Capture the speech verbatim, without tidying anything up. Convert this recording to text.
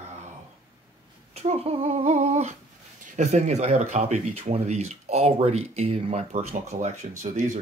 Wow. The thing is, I have a copy of each one of these already in my personal collection, so these are